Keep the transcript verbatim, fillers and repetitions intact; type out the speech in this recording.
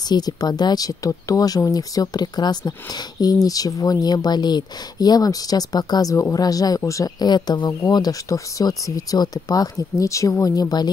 Соседи по даче, то тоже у них все прекрасно и ничего не болеет. Я вам сейчас показываю урожай уже этого года, что все цветет и пахнет, ничего не болеет.